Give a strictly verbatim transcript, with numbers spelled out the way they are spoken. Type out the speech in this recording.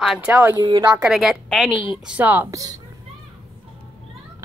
I'm telling you, you're not gonna get any subs.